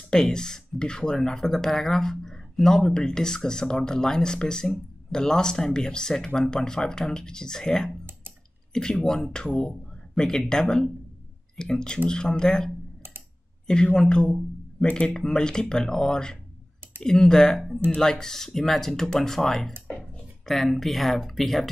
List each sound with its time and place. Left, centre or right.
0.1 s speech: centre